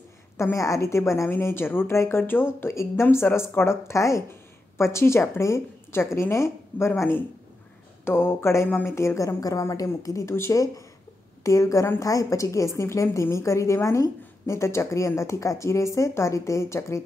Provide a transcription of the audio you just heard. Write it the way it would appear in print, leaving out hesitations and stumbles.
તમે આ રીતે બનાવીને જરૂર ટ્રાય કરજો. તો એકદમ સરસ કડક થાય પછી જ આપણે ચકરીને ભરવાની. તો કઢાઈમાં મેં તેલ ગરમ કરવા માટે મૂકી દીધું છે. તેલ ગરમ થાય પછી ગેસની ફ્લેમ ધીમી કરી દેવાની, નહીં તો ચકરી અંદરથી કાચી રહેશે. તો આ રીતે ચકરી.